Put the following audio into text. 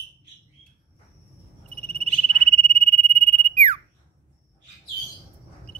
(no speech)